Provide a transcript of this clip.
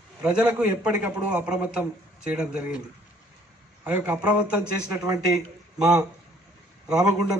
ప్రజలకు ఎప్పటికప్పుడు అప్రమత్తం చేయడం జరిగింది. ఆ యొక్క అప్రమత్తం చేసినటువంటి మా రామగుండం.